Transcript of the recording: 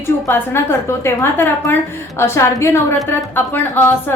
उपासना करतो तेव्हा तर आपण शारदीय नवरात्रात आपण